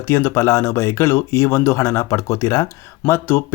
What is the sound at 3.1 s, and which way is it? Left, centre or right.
Speech, left.